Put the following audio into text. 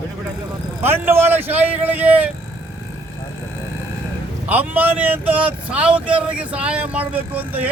ಬಂಡವಾಳಶಾಹಿಗಳಿಗೆ, ಅಂಬಾನಿ ಅಂತಹ ಸಾಹುಕಾರರಿಗೆ ಸಹಾಯ ಮಾಡಬೇಕು ಅಂತ.